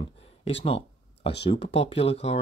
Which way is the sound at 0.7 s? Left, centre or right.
Left.